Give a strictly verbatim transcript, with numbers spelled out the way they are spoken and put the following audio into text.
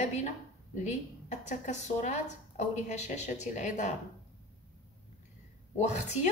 للتكسرات أو لهشاشة العظام. واختيار.